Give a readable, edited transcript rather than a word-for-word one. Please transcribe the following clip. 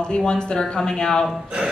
Ones that are coming out.